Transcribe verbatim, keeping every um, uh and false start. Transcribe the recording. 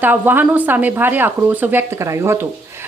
વાહનો સામે ભારે આક્રોશ વ્યક્ત કરાયો હતો.